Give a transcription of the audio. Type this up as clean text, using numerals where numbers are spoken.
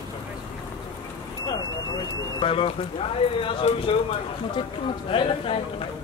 Bij lachen. Ja, sowieso, maar... Moet ik verder kijken?